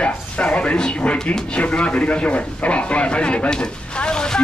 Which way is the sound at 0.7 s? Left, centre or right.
Left.